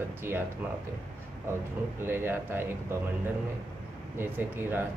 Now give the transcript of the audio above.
सच्ची आत्मा के, और झूठ ले जाता है एक बवंडर में। जैसे कि।